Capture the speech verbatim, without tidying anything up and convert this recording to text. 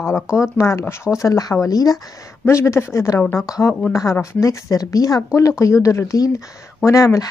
العلاقات مع الأشخاص اللي حوالينا مش بتفقد رونقها، ونعرف نكسر بيها كل قيود الروتين ونعمل.